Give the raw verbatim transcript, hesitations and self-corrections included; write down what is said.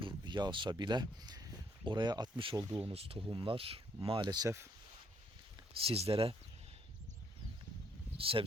Yağsa bile oraya atmış olduğunuz tohumlar maalesef sizlere sebze.